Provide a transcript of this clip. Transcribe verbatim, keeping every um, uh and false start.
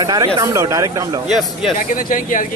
Direct नाम लो, direct नाम लो। Yes yes. क्या कहना चाहेंगे आज?